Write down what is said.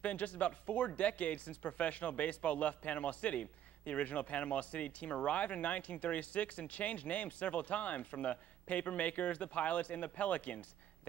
Been just about 4 decades since professional baseball left Panama City. The original Panama City team arrived in 1936 and changed names several times, from the Papermakers, the Pilots, and the Pelicans.